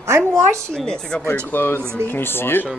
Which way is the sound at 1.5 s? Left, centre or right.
Left.